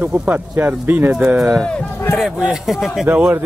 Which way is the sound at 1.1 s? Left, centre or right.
Right.